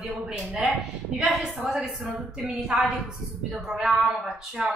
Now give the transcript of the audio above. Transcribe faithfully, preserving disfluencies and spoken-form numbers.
Devo prendere. Mi piace questa cosa che sono tutte mini taglie, così subito proviamo, facciamo.